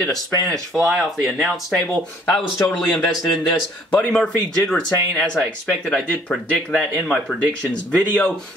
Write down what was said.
Did a Spanish fly off the announce table. I was totally invested in this. Buddy Murphy did retain as I expected. I did predict that in my predictions video.